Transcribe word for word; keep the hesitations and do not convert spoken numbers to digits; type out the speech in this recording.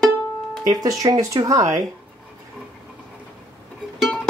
If the string is too high,